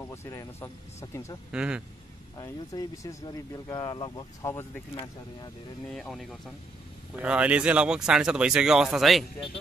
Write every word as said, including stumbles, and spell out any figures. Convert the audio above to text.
बसेर हेर्न सक सकिन्छ। यो चाहिँ विशेष गरी बेलुका लगभग छ बजेदेखि मान्छेहरू यहाँ धेरै नै आउने गर्छन्। र अहिले चाहिँ लगभग साढे सात भइसक्यो अवस्था छ है।